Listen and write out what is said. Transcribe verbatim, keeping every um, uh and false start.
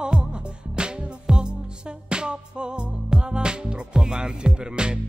Ero forse troppo avanti. Troppo avanti per me.